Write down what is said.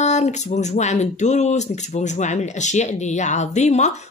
نكتبوا مجموعة من الدروس، نكتبوا مجموعة من الأشياء اللي هي عظيمة.